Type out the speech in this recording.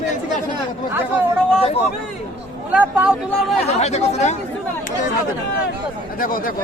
দেখো দেখো।